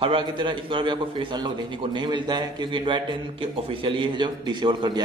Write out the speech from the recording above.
हर बार की तरह इस बार भी आपको फेस अनलॉक देखने को नहीं मिलता है, क्योंकि एंड्रॉइड 10 के ऑफिशियली है जो डिसेबल कर दिया।